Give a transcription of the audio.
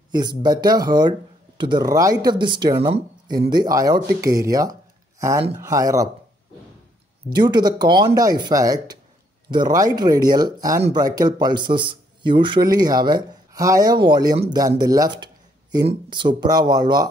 is better heard to the right of the sternum in the aortic area and higher up. Due to the Coanda effect, the right radial and brachial pulses usually have a higher volume than the left in supravalvar